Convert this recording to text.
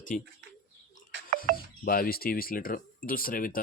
ती 22-23 लिटर दुसऱ्या वेता.